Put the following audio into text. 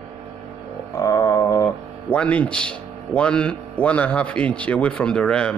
1 inch, 1.5 inch away from the RAM.